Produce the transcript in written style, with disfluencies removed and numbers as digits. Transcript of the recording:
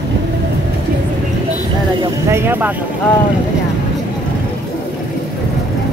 Đây là dòng cây ngã ba Cần Thơ nè cả nhà.